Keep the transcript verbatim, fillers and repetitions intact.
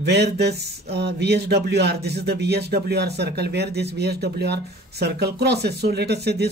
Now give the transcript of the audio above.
Where this uh, V S W R, this is the V S W R circle, where this V S W R circle crosses. So let us say this.